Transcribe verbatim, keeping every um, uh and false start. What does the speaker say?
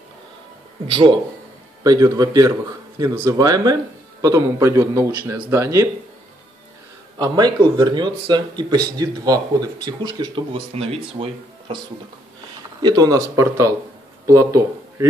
Джо пойдет, во-первых, в неназываемое, потом он пойдет в научное здание, а Майкл вернется и посидит два хода в психушке, чтобы восстановить свой рассудок. Это у нас портал в плато.